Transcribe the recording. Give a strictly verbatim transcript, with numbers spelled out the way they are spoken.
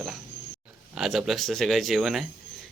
चला, आज आपलं असं सगळं जेवण आहे.